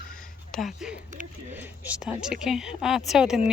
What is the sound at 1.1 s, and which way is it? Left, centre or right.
Speech, right.